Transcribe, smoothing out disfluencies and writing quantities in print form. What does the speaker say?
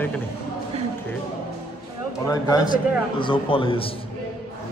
Mek a ni. Okay. Alright guys, Zopaul is.